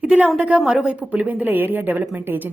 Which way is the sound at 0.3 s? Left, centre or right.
Right.